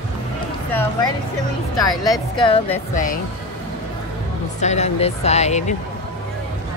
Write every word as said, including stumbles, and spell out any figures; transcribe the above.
So where should we start? Let's go this way. We'll start on this side.